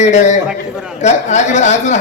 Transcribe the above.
अजून.